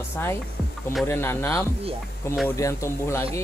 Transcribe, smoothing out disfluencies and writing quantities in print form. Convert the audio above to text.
Selesai, kemudian nanam, kemudian tumbuh lagi.